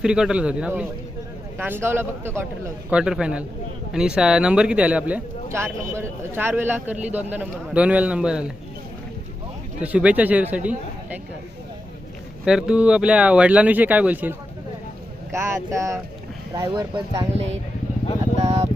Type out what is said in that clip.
Pre क्वार्टरलाच होती ना आपली? नांदगावला फक्त क्वार्टरला होती. क्वार्टर फायनल आणि नंबर किती आले आपले? चार नंबर, चार वेळा करली, दोनदा नंबर. दोन वेळा नंबर आले. तर शुभेच्छा शहरसाठी. Thank you. तर तू आपल्या वडिलांविषयी काय बोलशील? का आता ड्रायव्हर पण चांगले आहेत आता.